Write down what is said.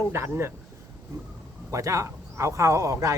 ต้องดันเนี่ยกว่าจะเอาเข้าเอาออกได้